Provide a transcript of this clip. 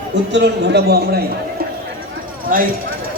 উত্তোলন ঘটাবো আমরাই। তাই।